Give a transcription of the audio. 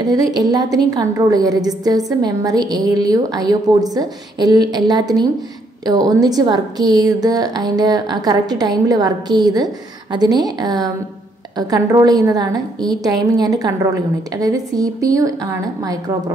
അതായത് എല്ലാത്തിനെയും കൺട്രോൾ ചെയ്യുക, registers, memory, ALU, IO ports എല്ലാത്തിനെയും ഒന്നിച്ച് വർക്ക് ചെയ്ത് അതിന്റെ ആ കറക്റ്റ് ടൈമിൽ വർക്ക് ചെയ്ത് അതിനെ കൺട്രോൾ ചെയ്യുന്നതാണ് ഈ timing and control unit. അതായത് CPU ആണ് മൈക്രോ.